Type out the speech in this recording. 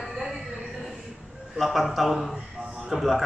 8 tahun ke belakang.